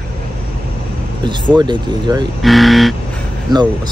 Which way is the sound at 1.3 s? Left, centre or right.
Centre.